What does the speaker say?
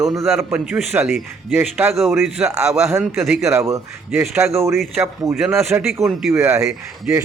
2025 साली ज्येष्ठा गौरीचं आवाहन कधी करावं, ज्येष्ठा गौरीच्या पूजनासाठी कोणती वेळ आहे,